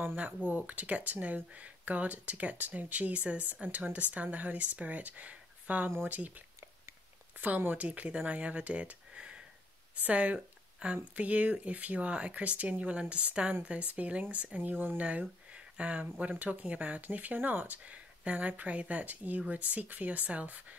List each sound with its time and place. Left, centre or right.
0.1 s speech: right
15.0 s speech: right